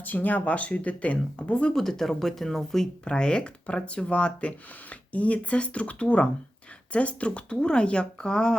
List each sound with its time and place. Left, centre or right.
0.0 s speech: left
1.7 s speech: centre